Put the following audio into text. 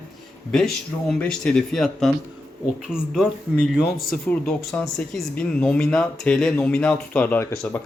5 lira 15 TL fiyattan 34 milyon 098 bin nominal TL nominal tutarlı arkadaşlar. Bakın.